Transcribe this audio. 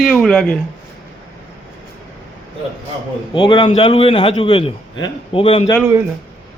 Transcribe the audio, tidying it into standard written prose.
એવું લાગે. પ્રોગ્રામ ચાલુ છે ને? સાચું કહેજો. હે? પ્રોગ્રામ ચાલુ છે ને?